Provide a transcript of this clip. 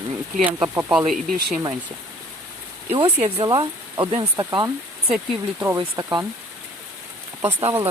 Клієнтам попали і більші, і менші. І ось я взяла один стакан, це півлітровий стакан, поставила.